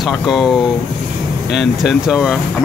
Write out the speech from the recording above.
Taco and Tintora.